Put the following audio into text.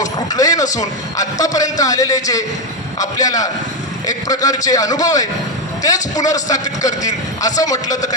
कुठलंही नसून आत्तापर्यंत आलेले जे आपल्याला एक प्रकारचे अनुभव आहेत तेच पुनर्स्थापित करतील असं म्हटलं तर.